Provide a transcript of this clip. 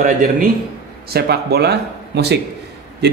Jernih, sepak bola, musik.